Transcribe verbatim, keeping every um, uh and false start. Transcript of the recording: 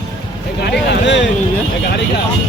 গাড়ি।